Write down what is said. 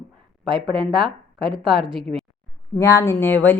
ഭയപ്പെടേണ്ട, കരുത്താർജിക്കുവിൻ. ഞാൻ നിന്നെ വലിയ